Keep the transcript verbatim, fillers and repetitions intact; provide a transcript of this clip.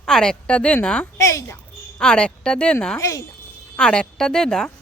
আর একটা দে না। এই নাও। আর একটা দে না। এই নাও। আর একটা দে না।